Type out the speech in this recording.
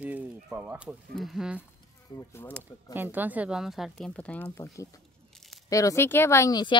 Sí, para abajo, sí. Entonces vamos a dar tiempo también un poquito. Pero sí que va a iniciar.